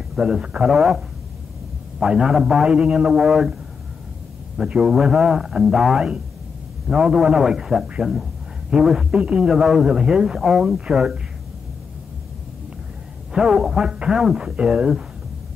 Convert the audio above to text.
That is cut off by not abiding in the Word, that you'll wither and die. No, there were no exceptions. He was speaking to those of his own church. So what counts is